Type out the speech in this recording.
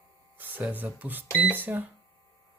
Все, запустився.